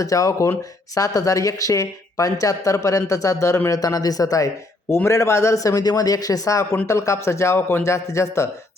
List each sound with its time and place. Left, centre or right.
0.0 s speech: left
3.7 s speech: left
4.9 s speech: left
7.9 s speech: left